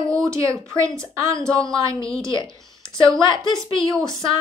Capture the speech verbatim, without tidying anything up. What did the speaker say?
audio, print and online media. So let this be your sign.